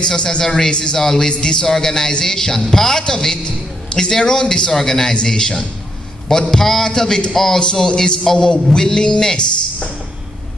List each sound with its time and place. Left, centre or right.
0.0 s speech: left
0.9 s a man's voice: centre